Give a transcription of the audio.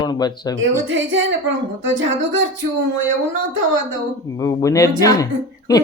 બાદશાહ. એવું થઈ જાય ને, પણ હું તો જાદુગર છું, હું એવું ન થવા દઉં. બહુ બને જ નહીં ને.